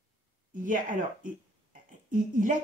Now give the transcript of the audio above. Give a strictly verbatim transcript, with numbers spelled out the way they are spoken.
Il y a, alors, il, il a.